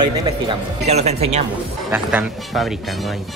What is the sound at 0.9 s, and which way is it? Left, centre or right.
Speech, centre.